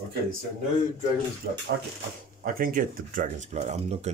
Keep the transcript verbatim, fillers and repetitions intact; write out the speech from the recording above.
Okay, so no dragon's blood. I can, I, I can get the dragon's blood. I'm not going.